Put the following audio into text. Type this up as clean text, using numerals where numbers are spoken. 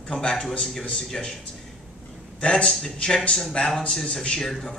Come back to us and give us suggestions. That's the checks and balances of shared governance.